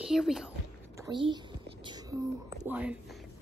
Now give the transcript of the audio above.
Here we go. 3, 2, 1.